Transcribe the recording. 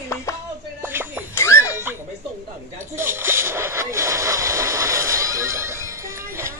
礼包最大的我们送到你家自动。